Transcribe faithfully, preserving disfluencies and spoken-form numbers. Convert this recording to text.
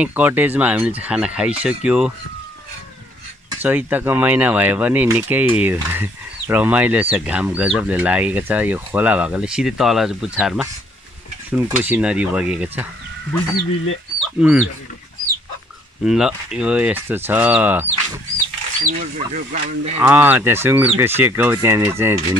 कटेजमा हामीले चाहिँ खाना खाइसक्यो। चैतको महिना भए पनि निकै रमाइलो छ, घाम गजबले लागेको छ। यो खोला भएकोले सिधै तल पुछारमा सुनकोशी नदी बगेको छ। ल यो यस्तो छ। अँ त्यहाँ सुँगुरको सेको त्यहाँनिर चाहिँ।